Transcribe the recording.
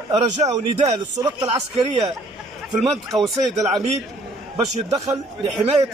رجاء ونداء للسلطة العسكرية في المنطقة والسيد العميد باش يتدخل لحماية.